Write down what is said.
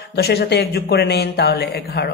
10-এর সাথে 1 যোগ করে নিন তাহলে 11।